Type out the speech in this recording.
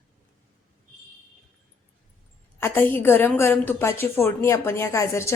आता ही गरम गरम तुपाची फोडणी आपण या गाजरच्या.